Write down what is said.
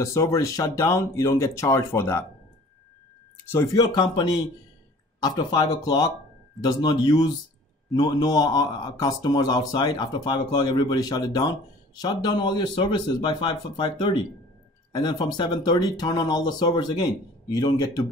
The server is shut down, you don't get charged for that. So if your company after 5 o'clock does not use, no customers outside, after 5 o'clock everybody shut it down, shut down all your services by 5:30. And then from 7:30, turn on all the servers again. You don't get to